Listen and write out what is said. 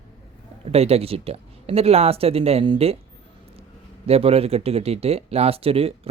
ടൈറ്റാക്കി ചുറ്റുക. എന്നിട്ട് ലാസ്റ്റ് അതിന്റെ എൻഡ് ഇതേപോലെ ഒരു കെട്ട് കെട്ടിയിട്ട് ലാസ്റ്റ് ഒരു